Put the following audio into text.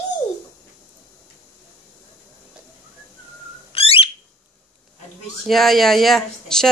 Ya, ya, ya.